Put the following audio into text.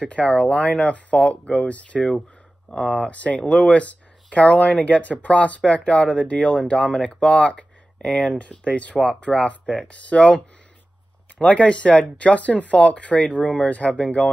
To Carolina. Faulk goes to St. Louis. Carolina gets a prospect out of the deal in Dominik Bokk, and they swap draft picks. So, like I said, Justin Faulk trade rumors have been going